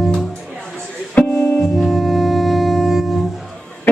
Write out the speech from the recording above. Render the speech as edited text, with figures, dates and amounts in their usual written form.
(no speech)